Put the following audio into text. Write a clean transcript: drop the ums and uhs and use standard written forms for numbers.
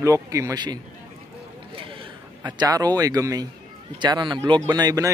Block કી machine. આ ચારો હોય ગમે ઈ ચારાના બ્લોક બનાવી બનાવી.